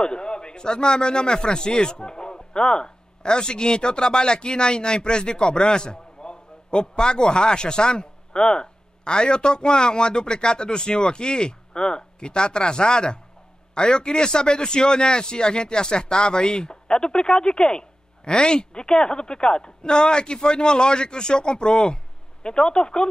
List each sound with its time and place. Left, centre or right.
0.0 s a man's voice: left